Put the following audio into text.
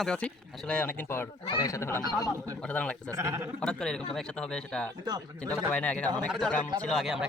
জানতে চাচ্ছি। আসলে অনেকদিন পর সবাই একসাথে হলাম, অসাধারণ লাগতেছে আজকে। হঠাৎ করে এরকম সবাই একসাথে হবে সেটা চিন্তা করতে পারি না আগে, কারণ অনেক প্রোগ্রাম ছিল আগে আমরা।